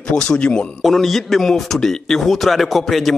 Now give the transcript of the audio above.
Posuuji mon. Onon yiɗɓe moftude e huutoraade koppareeje.